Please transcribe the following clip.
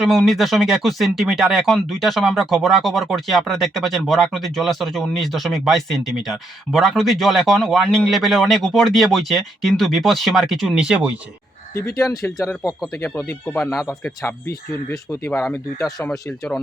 19.21 centimetre. এখন 2টার সময় আমরা খবরাখবর করছি, আপনারা দেখতে পাচ্ছেন বরাক নদীর জলস্তর হচ্ছে 19.22 সেন্টিমিটার। বরাক নদীর জল এখন ওয়ার্নিং লেভেলের অনেক উপর দিয়ে বইছে, কিন্তু বিপদ সীমার কিছু নিচে বইছে। TV10 শিলচরের পক্ষ থেকে প্রদীপ কুমার নাথ। আজকে 26 জুন বৃহস্পতিবার আমি 2টার সময় শিলচর।